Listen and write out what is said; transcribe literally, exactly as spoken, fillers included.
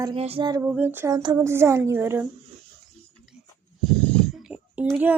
Arkadaşlar, bugün çantamı düzenliyorum. İlk.